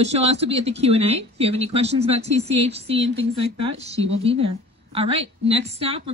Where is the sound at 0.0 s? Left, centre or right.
Centre.